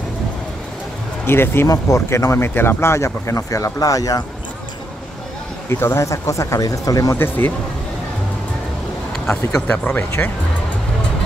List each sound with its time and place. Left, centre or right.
1.2 s speech: left
1.7 s speech: left
5.7 s speech: left
7.2 s speech: left
9.2 s speech: centre